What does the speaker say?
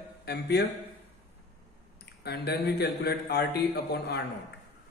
Ampere, and then we calculate RT upon R naught.